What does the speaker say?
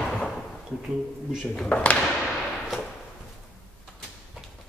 Kutu bu şekilde.